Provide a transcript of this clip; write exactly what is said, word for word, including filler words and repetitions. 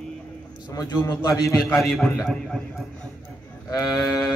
Su ma juumul tabibi qaribun la.